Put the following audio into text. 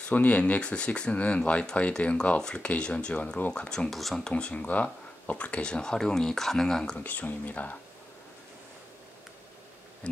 소니 NEX-6는 와이파이 대응과 어플리케이션 지원으로 각종 무선 통신과 어플리케이션 활용이 가능한 그런 기종입니다.